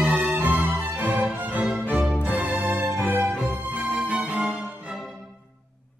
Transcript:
(no speech)